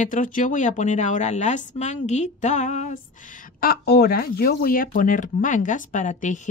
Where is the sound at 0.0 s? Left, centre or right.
Left.